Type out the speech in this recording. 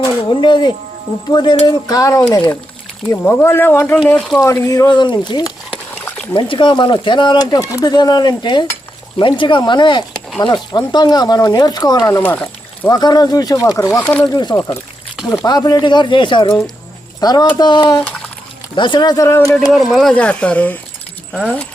ఉండేది ఉప్పు తెలియదు, కారం తెలియదు. ఈ మగవాళ్ళే వంటలు నేర్చుకోవాలి ఈ రోజుల నుంచి. మంచిగా మనం తినాలంటే, ఫుడ్ తినాలంటే మంచిగా మనమే మన సొంతంగా మనం నేర్చుకోవాలన్నమాట. ఒకరిని చూసి ఒకరు, ఒకరిని చూసి ఒకరు. ఇప్పుడు పాపిరెడ్డి గారు చేశారు, తర్వాత దశరథరామరెడ్డి గారు మళ్ళా చేస్తారు.